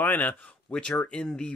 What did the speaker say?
which are in the